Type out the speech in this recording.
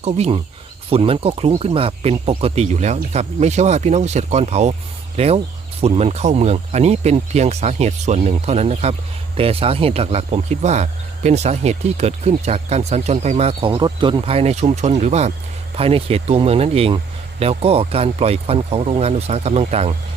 ก็วิ่งฝุ่นมันก็คลุ้งขึ้นมาเป็นปกติอยู่แล้วนะครับไม่ใช่ว่าพี่น้องเกษตรกรเผาแล้วฝุ่นมันเข้าเมือง อันนี้เป็นเพียงสาเหตุส่วนหนึ่งเท่านั้นนะครับ แต่สาเหตุหลักๆ ผมคิดว่าเป็นสาเหตุที่เกิดขึ้นจากการสัญจรไปมาของรถยนต์ภายในชุมชน หรือว่าภายในเขตตัวเมืองนั่นเอง แล้วก็การปล่อยควันของโรงงานอุตสาหกรรมต่างๆ